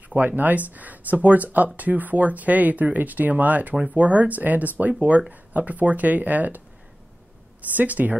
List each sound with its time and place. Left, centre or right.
0.1 s speech: right
7.7 s speech: right